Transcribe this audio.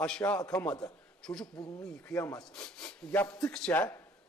Aşağı akamadı. Çocuk burnunu yıkayamaz. Yaptıkça.